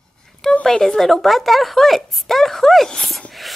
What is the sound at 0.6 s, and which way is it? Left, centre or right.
A woman's voice, centre.